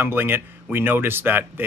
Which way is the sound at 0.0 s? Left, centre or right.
Right.